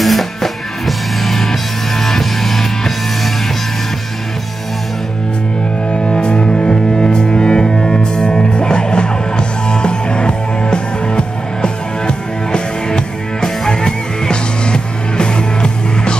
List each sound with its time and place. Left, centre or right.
0.0 s music: centre
5.9 s music: left